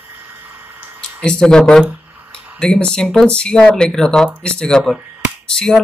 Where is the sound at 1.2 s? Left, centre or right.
Centre.